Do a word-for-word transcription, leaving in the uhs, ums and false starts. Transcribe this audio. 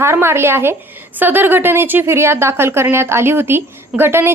ठार मारले आहे. सदर घटनेची फिर्याद दाखल करण्यात आली होती. घटने.